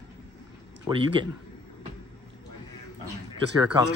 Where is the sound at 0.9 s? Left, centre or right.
Centre.